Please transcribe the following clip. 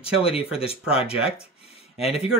Utility for this project. And if you go